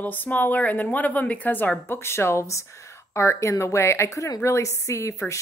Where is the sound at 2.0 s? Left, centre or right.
Left.